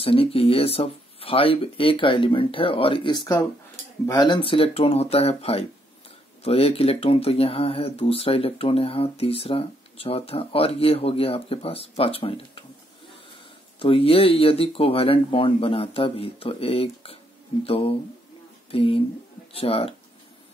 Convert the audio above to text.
यानी कि ये सब 5A का एलिमेंट है और इसका वैलेंस इलेक्ट्रॉन होता है 5। तो एक इलेक्ट्रॉन तो यहाँ है, दूसरा इलेक्ट्रॉन यहाँ, तीसरा, चौथा और ये हो गया आपके पास पांचवा इलेक्ट्रॉन। तो ये यदि कोवैलेंट बॉन्ड बनाता भी तो 1 2 3 4।